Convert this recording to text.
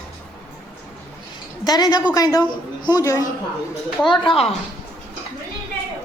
તને ધક્કું કાંઈ દઉં? હું જોઈ પરોઠા.